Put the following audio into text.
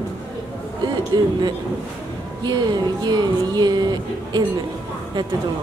ううむ UUUM やったと思う。